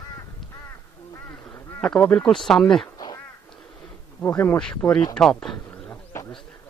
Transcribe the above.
वो बिल्कुल सामने वो है मुशपोरी टॉप।